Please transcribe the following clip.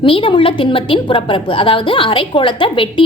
மீதமுள்ள திண்மத்தின் புறப்பரப்பு, அதாவது அரைக்கோளத்தை வெட்டி